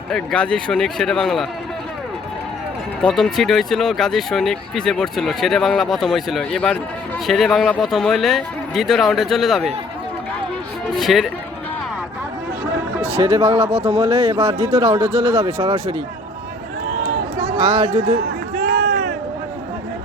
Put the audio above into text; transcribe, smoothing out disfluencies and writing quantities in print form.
গাজী সৈনিক শেরে বাংলা প্রথম সিট হয়েছিল, গাজী সৈনিক পিছিয়ে পড়ছিল, শেরে বাংলা প্রথম হয়েছিল। এবার শেরে বাংলা প্রথম হইলে দ্বিতীয় রাউন্ডে চলে যাবে। শেরে বাংলা প্রথম হলে এবার দ্বিতীয় রাউন্ডে চলে যাবে সরাসরি। আর যদি